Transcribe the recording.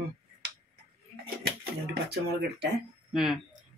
രണ്ട് പച്ചമുളക് ഇട്ടേ.